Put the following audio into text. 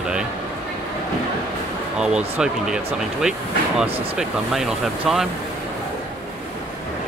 Today. I was hoping to get something to eat. I suspect I may not have time.